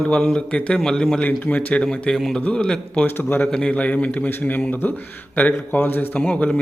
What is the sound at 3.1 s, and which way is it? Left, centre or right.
Speech, left.